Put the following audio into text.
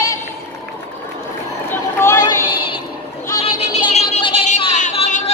Good morning. I'm Liliana Guereca, founder.